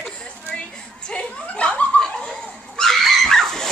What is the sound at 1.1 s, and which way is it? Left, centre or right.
Chuckle, left.